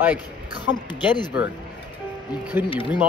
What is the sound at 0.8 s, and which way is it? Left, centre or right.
Speech, centre.